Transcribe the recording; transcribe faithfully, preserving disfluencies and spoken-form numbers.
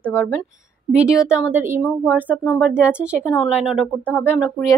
পারবেন। ভিডিওতে আমাদের imo WhatsApp number দেওয়া আছে, সেখানে অনলাইন অর্ডার করতে হবে। আমরা কুরিয়ার।